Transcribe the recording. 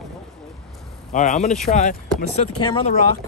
All right, I'm going to try. I'm going to set the camera on the rock.